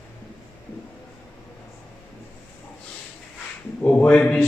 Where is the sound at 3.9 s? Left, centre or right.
Centre.